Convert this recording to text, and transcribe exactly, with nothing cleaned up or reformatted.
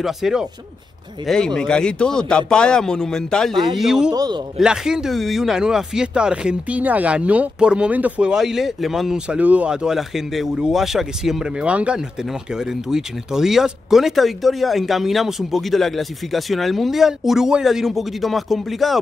cero a cero. Ey, me cagué todo, tapada monumental de Dibu. Todo. La gente vivió una nueva fiesta, Argentina ganó, por momentos fue baile. Le mando un saludo a toda la gente uruguaya que siempre me banca, nos tenemos que ver en Twitch en estos días. Con esta victoria encaminamos un poquito la clasificación al Mundial. Uruguay la tiene un poquitito más complicada.